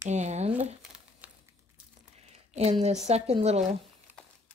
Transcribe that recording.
And in the second little